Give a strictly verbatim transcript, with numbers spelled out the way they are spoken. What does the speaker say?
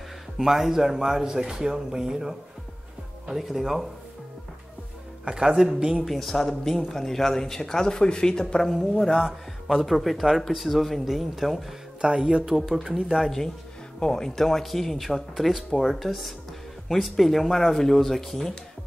Mais armários aqui, ó, no banheiro, ó. Olha que legal. A casa é bem pensada, bem planejada, gente. A casa foi feita pra morar, mas o proprietário precisou vender, então tá aí a tua oportunidade, hein? Ó, então aqui, gente, ó, três portas, um espelhão maravilhoso aqui.